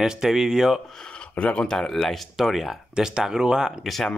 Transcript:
En este vídeo os voy a contar la historia de esta grúa que se llama